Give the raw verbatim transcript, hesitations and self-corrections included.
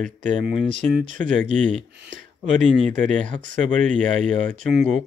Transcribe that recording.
때 문신 추적이 어린이들의 학습을 위하여 중국.